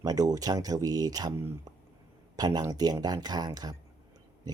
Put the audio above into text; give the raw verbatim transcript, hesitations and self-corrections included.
มาดูช่างทวีทำ ผนังเตียงด้านข้างครับ